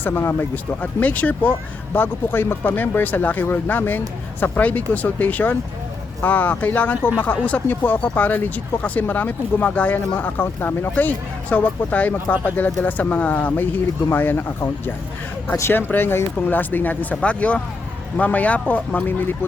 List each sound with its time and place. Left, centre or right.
0.0 s speech: left
15.7 s speech: left